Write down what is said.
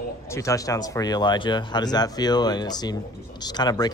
Two touchdowns for you, Elijah. How does that feel? And it seemed just kind of breaking.